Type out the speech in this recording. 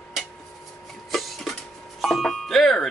There it